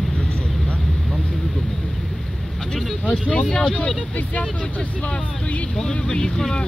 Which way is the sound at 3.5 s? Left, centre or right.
Left.